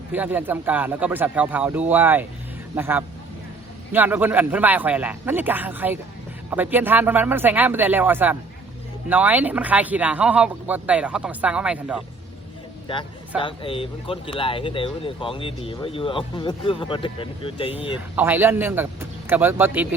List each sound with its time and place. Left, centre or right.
0.1 s a man's voice: centre
13.4 s speech: centre
18.2 s a man's voice: centre